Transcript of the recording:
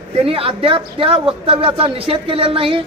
त्यांनी अद्याप त्या वक्तव्याचा निषेध केलेला नाही.